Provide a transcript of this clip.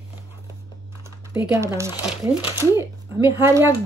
Бегаҳда мешапем, ки ҳами ҳар як.